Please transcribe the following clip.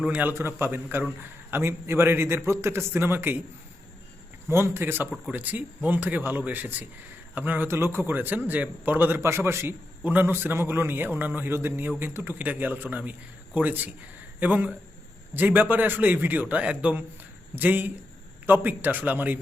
নিয়ে আলোচনা পাবেন, কারণ আমি এবারের ঈদের প্রত্যেকটা সিনেমাকেই মন থেকে সাপোর্ট করেছি, মন থেকে ভালোবেসেছি। আপনারা হয়তো লক্ষ্য করেছেন যে বরবাদের পাশাপাশি অন্যান্য সিনেমাগুলো নিয়ে, অন্যান্য হিরোদের নিয়েও কিন্তু টুকিটাকি আলোচনা আমি করেছি। এবং যেই ব্যাপারে আসলে এই ভিডিওটা, একদম যেই টপিকটা আসলে আমার এই